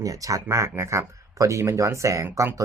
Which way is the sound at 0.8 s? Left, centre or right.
Right.